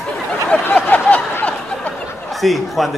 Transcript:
Sí, Juan de